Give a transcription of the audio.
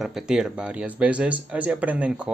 Repetir varias veces, así aprenden cómo.